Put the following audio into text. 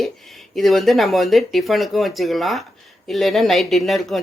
இது வந்து நம்ம வந்து டிஃபனுக்கும் வச்சுக்கலாம், இல்லைன்னா நைட் டின்னருக்கும்.